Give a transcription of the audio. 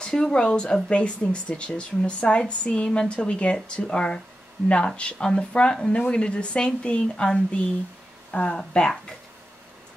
Two rows of basting stitches from the side seam until we get to our notch on the front, and then we're going to do the same thing on the back.